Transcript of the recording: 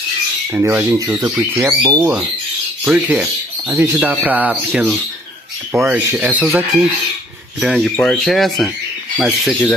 Entendeu? A gente usa porque é boa. Por quê? A gente dá pra pequeno porte essas aqui. Grande porte é essa. Mas se você quiser